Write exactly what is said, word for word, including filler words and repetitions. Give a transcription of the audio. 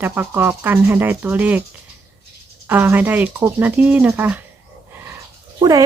จะประกอบกันให้ได้ตัวเลข เอ่อให้ได้ครบนาทีนะคะ ผู้ใด